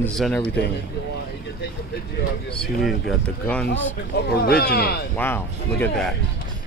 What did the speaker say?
And everything. See, you got the guns, original. Wow, look at that.